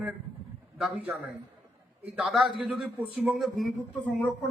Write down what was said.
দাবি জানাই। এই দাদা আজকে যদি পশ্চিমবঙ্গে ভূমিপুত্র সংরক্ষণ